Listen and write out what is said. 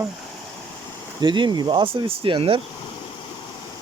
Dediğim gibi asıl isteyenler.